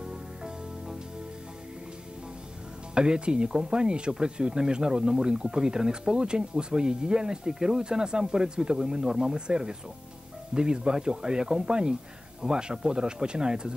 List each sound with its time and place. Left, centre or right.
0.0 s music: centre
2.9 s speech: right